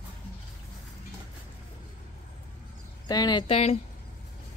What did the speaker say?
ત્રણે ત્રણ.